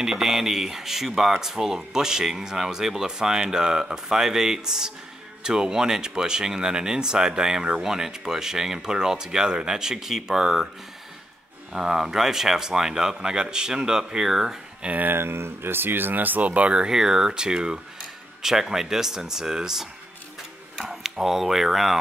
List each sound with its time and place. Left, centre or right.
0.0 s speech: centre
11.7 s speech: centre
15.0 s speech: right
16.8 s speech: centre